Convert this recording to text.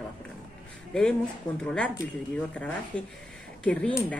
Trabajo remoto. Debemos controlar que el servidor trabaje, que rinda.